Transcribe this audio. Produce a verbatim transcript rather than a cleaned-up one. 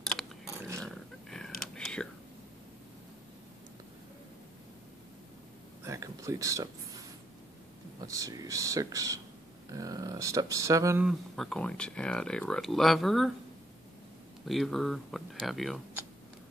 Here and here. That completes step, let's see, six. Uh, step seven, we're going to add a red lever, lever, what have you.